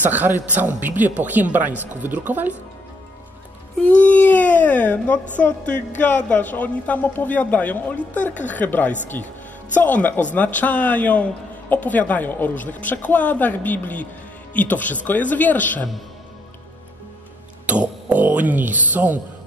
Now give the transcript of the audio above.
Sahary całą Biblię po chiembrańsku wydrukowali? Nie, no co ty gadasz? Oni tam opowiadają o literkach hebrajskich. Co one oznaczają? Opowiadają o różnych przekładach Biblii. I to wszystko jest wierszem. To oni są.